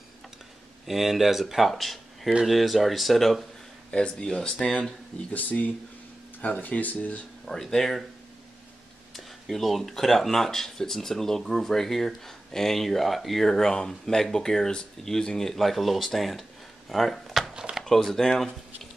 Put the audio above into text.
And as a pouch. Here it is already set up as the stand. You can see how the case is right there. Your little cutout notch fits into the little groove right here, and your MacBook Air is using it like a little stand. All right, close it down.